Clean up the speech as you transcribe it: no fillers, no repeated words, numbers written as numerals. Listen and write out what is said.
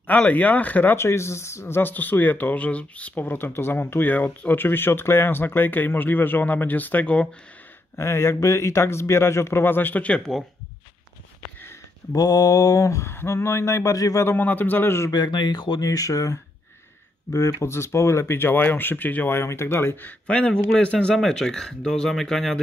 Ale ja raczej zastosuję to, że z powrotem to zamontuję, oczywiście odklejając naklejkę i możliwe, że ona będzie z tego jakby i tak zbierać, odprowadzać to ciepło. Bo no i najbardziej wiadomo na tym zależy, żeby jak najchłodniejsze były podzespoły, lepiej działają, szybciej działają i tak dalej. Fajny w ogóle jest ten zameczek do zamykania.